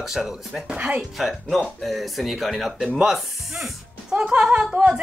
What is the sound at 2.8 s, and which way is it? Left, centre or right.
A woman's voice, centre.